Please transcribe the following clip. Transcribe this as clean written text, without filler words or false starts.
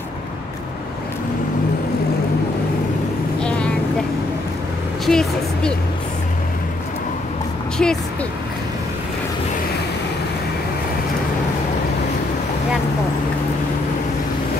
And cheese sticks. Cheese stick. Yan po.